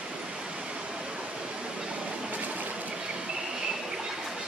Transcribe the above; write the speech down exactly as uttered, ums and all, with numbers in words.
(no speech)